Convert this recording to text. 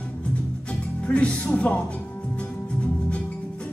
Plus souvent.